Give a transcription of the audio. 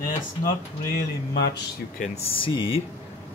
There's not really much you can see.